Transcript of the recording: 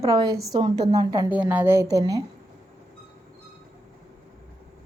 ప్రవహిస్తూ ఉంటుందంటండి ఈ నది అయితేనే.